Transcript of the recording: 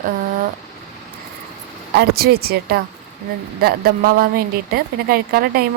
അടച്ചു വെച്ച് കേട്ടോ, ദമ്മാവാൻ വേണ്ടിയിട്ട്. പിന്നെ കഴിക്കാനുള്ള ടൈം.